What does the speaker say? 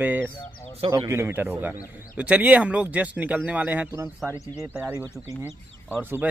100 kilometre होगा। तो चलिए हम लोग जस्ट निकलने वाले हैं तुरंत, सारी चीज़ें तैयारी हो चुकी हैं और सुबह।